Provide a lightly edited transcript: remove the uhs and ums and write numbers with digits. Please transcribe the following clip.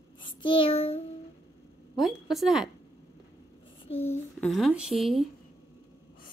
Still. What? What's that? C. Uh-huh. She.